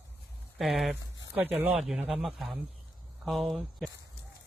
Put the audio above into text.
แต่ก็จะรอดอยู่นะครับมะขาม เขาจะ